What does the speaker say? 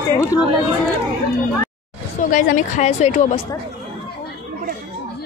বহুত ৰ'দ লাগিছে। চ' গাইজ, আমি খাই আছোঁ এইটো অৱস্থাত।